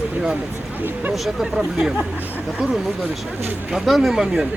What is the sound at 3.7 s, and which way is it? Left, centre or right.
Speech, centre.